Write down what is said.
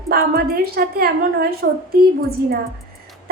বা আমাদের সাথে এমন হয় সত্যিই বুঝি না।